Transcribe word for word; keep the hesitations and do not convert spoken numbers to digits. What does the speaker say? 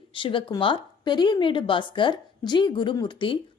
Sivakumar, Periyamedu Bhaskar, G Gurumurthy.